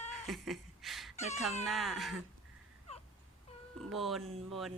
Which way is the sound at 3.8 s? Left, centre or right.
Centre.